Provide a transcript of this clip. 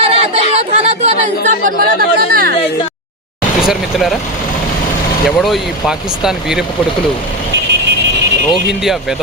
చూసారు మిత్రులారా, ఎవడో ఈ పాకిస్తాన్ వీరపు కొడుకులు రోహింగ్యా.